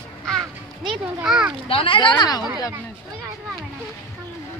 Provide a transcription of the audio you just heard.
দাও না, দাও না।